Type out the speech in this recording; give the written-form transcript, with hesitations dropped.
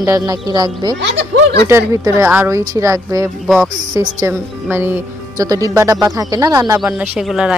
নাকি রাখবে, ওইটার ভিতরে আরো ইচি রাখবে, বক্স সিস্টেম, মানে যত ডিব্বা ডাব্বা থাকে না রান্না বান্না সেগুলো।